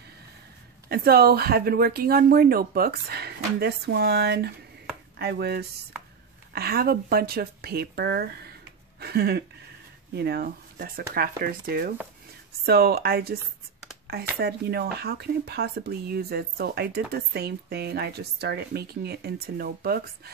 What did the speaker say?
And so I've been working on more notebooks, and this one I have a bunch of paper, you know, that's what crafters do. So I said, you know, how can I possibly use it? So I did the same thing. I just started making it into notebooks.